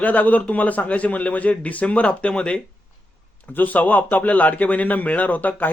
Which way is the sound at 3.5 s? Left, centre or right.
Left.